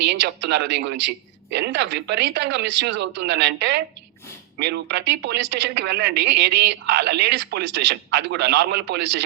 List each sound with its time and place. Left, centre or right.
0.1 s a woman's voice: right